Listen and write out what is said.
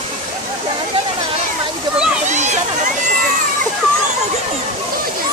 Jangan kan anak-anak, mak juga baru bisa.